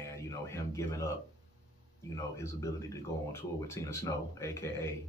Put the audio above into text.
And, you know, him giving up, you know, his ability to go on tour with Tina Snow, AKA